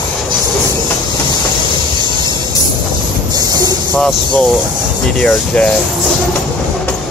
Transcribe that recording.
Possible DDRJ.